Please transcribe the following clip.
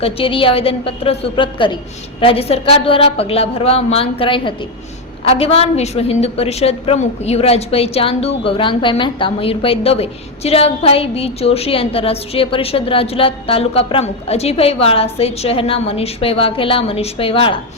કચેરી આવેદનપત્ર સુપ્રત કરી રાજ્ય સરકાર દ્વારા પગલાં ભરવા માંગ કરાઈ હતી. આગેવાન વિશ્વ હિન્દુ પરિષદ પ્રમુખ યુવરાજભાઈ ચાંદુ, ગૌરાંગભાઈ મહેતા, મયુરભાઈ દવે, ચિરાગભાઈ બી જોશી, આંતરરાષ્ટ્રીય પરિષદ રાજુલા તાલુકા પ્રમુખ અજયભાઈ વાળા સહિત શહેરના મનીષભાઈ વાઘેલા, મનીષભાઈ વાળા.